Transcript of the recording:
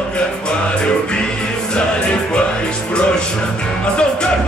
Как полюбив, залипаешь прочно. О том, как